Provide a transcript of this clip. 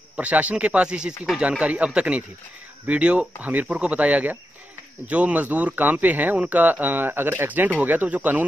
प्रशासन के पास इस चीज़ की कोई जानकारी अब तक नहीं थी। बीडीओ हमीरपुर को बताया गया, जो मजदूर काम पे हैं उनका अगर एक्सीडेंट हो गया तो जो कानून।